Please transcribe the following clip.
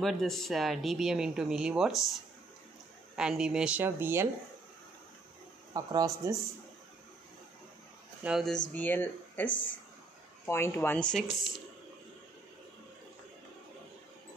Convert this dBm into milliwatts and we measure VL across this. Now this VL is 0.16.